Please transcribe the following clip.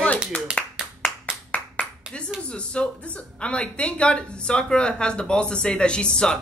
Thank you. This is so. This is, I'm like, thank God Sakura has the balls to say that she sucks.